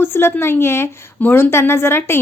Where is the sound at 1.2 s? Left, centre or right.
Left.